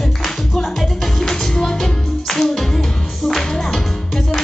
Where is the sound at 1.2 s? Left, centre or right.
Centre.